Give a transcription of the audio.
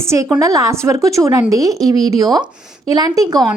చేయకుండా లాస్ట్ వరకు చూడండి ఈ వీడియో. ఇలాంటి.